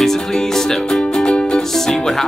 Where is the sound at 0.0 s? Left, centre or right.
Centre.